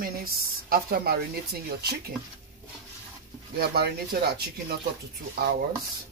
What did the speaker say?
Minutes after marinating your chicken. We have marinated our chicken not up to 2 hours.